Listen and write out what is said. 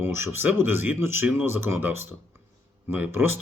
Тому що все буде згідно чинного законодавства. Ми просто.